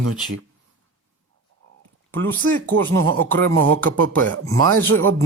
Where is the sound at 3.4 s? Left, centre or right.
Right.